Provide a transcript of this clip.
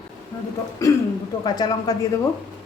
দুটো দুটো কাঁচা লঙ্কা দিয়ে দেবো।